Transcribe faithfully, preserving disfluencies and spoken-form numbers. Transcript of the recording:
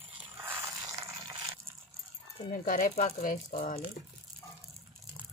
కొంచెం కరివేపాకు వేసుకోవాలి.